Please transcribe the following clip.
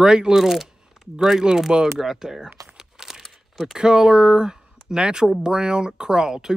Great little bug right there. The color, natural brown craw, 2